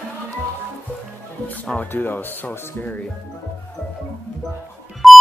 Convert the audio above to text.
Oh, dude, that was so scary.